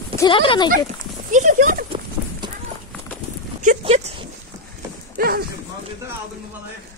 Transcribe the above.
Келе жатыр ана екеуі. Екеуі келіп жатыр. Кет, кет.